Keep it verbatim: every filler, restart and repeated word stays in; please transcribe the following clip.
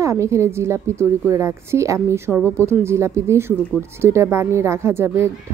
আমি এখানে জিলাপি তৈরি করে রাখছি। আমি সর্বপ্রথম জিলাপি দিয়ে শুরু করছি। তো এটা বানিয়ে রাখা যাবে।